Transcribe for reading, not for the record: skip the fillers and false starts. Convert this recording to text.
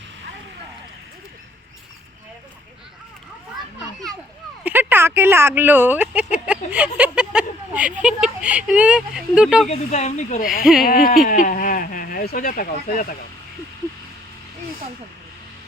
টাকে লাগলো দুটো। দুটো এমনি করে। হ্যাঁ হ্যাঁ হ্যাঁ হ্যাঁ, সোজা তাকাও, সোজা তাকাও।